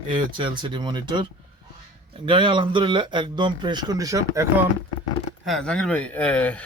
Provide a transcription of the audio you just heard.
এই হচ্ছে LCD monitor. গাড়ি আলহামদুলিল্লাহ একদম ফ্রেশ কন্ডিশন। এখন হ্যাঁ জাহাঙ্গীর ভাই,